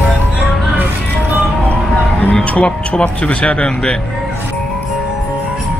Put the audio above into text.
여기는 초밥 찍으셔야 되는데.